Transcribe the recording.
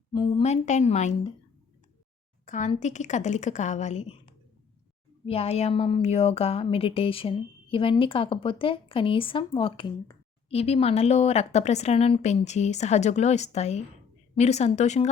Movement and mind. కాంతికి కదలిక కావాలి. వ్యాయామం, యోగా, మెడిటేషన్ ఇవన్నీ కాకపోతే కనీసం వాకింగ్. ఇవి మనలో రక్త ప్రసరణను పెంచి సహజ గ్లో ఇస్తాయి. మీరు సంతోషంగా.